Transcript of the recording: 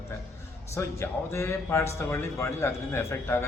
So ಯಾವುದೇ parts ತಗೊಳ್ಳಿ body, ಅದರಿಂದ ಎಫೆಕ್ಟ್ ಆಗ.